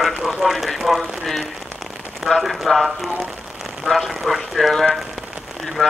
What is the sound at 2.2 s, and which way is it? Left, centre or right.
Speech, centre.